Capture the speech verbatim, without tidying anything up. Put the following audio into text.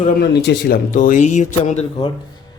আমরা নিচে ছিলাম। তো এই হচ্ছে আমাদের ঘর।